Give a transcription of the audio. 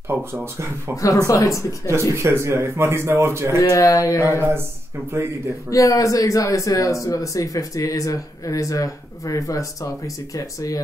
Pulsar scope on. Right, okay. Just because, you know, if money's no object, that's completely different. Yeah, that's exactly. So that's got the C50. It is a very versatile piece of kit. So yeah,